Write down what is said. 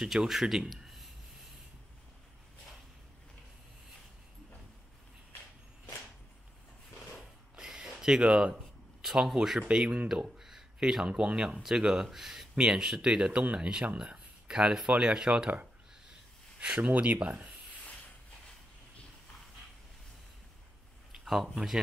是9尺顶。这个窗户是 bay window，非常光亮。这个面是对着东南向的，California Shutter，实木地板。好，我们现。